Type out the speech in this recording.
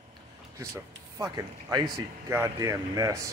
Just a fucking icy goddamn mess.